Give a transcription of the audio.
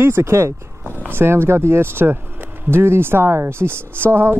Piece of cake. Sam's got the itch to do these tires. He saw how